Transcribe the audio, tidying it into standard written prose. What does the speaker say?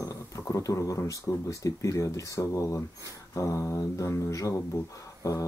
Прокуратура Воронежской области переадресовала данную жалобу.